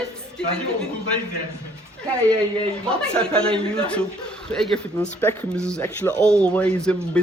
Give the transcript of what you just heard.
Sanki okuldayız yani. Hey hey hey, what's happening YouTube? Ege Fitness Beckham is actually always in.